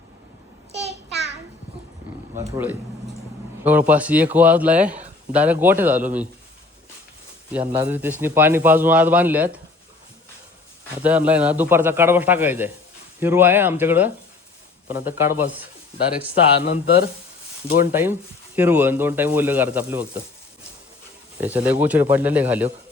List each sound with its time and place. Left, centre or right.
0.7 s a sound: right
3.6 s speech: centre
7.5 s speech: centre
11.0 s speech: centre
16.6 s speech: left
17.7 s speech: centre
21.4 s speech: centre